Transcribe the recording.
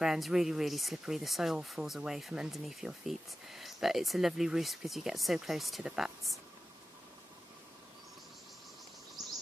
Ground's really, really slippery. The soil falls away from underneath your feet, but it's a lovely roost because you get so close to the bats.